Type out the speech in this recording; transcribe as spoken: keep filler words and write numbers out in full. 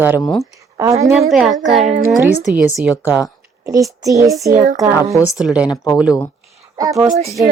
ప్రకారము ఆజ్ఞ ప్రకారము క్రీస్తు యేసు యొక్క క్రీస్తు యేసు యొక్క అపోస్తులుడైన పౌలు అపోస్తులుడైన.